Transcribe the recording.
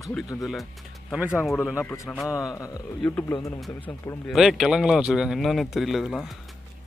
ஓடிட்டு இருந்ததுல தமிழ் சாங் ஓடல. என்ன பிரச்சனைனா யூடியூப்பில் வந்து நம்ம தமிழ் சாங் போட முடியாது. நிறைய கிழங்கெல்லாம் வச்சுருக்காங்க, என்னன்னே தெரியல இதெல்லாம்.